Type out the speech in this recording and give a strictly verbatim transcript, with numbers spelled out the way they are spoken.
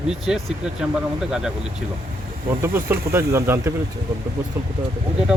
নিচে সিক্রেট চেম্বারের মধ্যে গাঁজাগুলি ছিল। গন্তব্যস্থল কোথায় জান- জানতে পেরেছে? গন্তব্যস্থল কোথায় হতে পারে? ও যেটা।